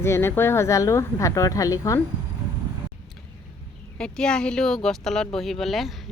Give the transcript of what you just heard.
আজি এনেকৈ সজালোঁ ভাতৰ থালিখন। এতিয়া আহিলোঁ গছ তলত বহিবলৈ।